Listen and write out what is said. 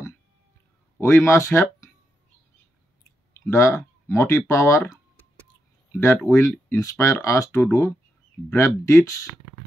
We must have the motive power that will inspire us to do brave deeds.